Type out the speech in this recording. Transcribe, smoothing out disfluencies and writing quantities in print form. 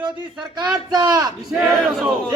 विरोधी सरकारचा.